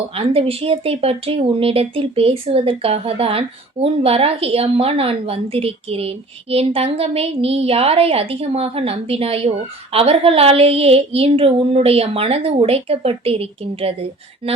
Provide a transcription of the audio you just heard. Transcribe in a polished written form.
அந்த விஷயத்தை பற்றி உன்னிடத்தில் பேசுவதற்காக தான் உன் வராகி அம்மா நான் வந்திருக்கிறேன். என் தங்கமே, நீ யாரை அதிகமாக நம்பினாயோ அவர்களாலேயே இன்று உன்னுடைய மனது உடைக்கப்பட்டு இருக்கின்றது.